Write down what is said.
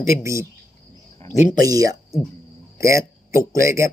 ไปบีบ ลิ้นปีอ่ะ แกจุกเลยแก